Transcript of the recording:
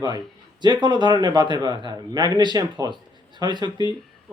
যে কোনো ধরনের বাতে ব্যথায় ম্যাগনেসিয়াম ফস 6 শক্তি।